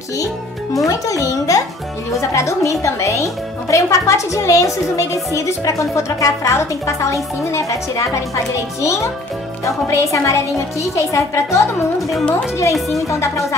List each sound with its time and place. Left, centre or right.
0.8 s a child's voice: left
13.1 s a woman's voice: left